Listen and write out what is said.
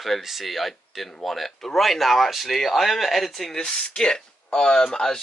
Clearly see I didn't want it. But right now, actually, I am editing this skit. As